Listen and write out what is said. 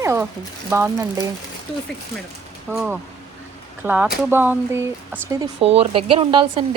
ఓ బాగుందండి. 26 మేడం. ఓ క్లాత్ బాగుంది. అసలు ఇది 4 దగ్గర ఉండాల్సింది.